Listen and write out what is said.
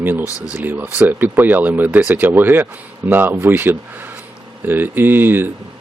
Мінус зліва. Все, підпаяли ми 10 АВГ на вихід. І